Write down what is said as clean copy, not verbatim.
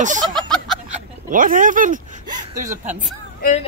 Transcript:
What happened? There's a pencil. And